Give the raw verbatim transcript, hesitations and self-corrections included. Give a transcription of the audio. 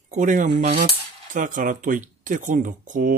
これが曲がったからといって、今度こう。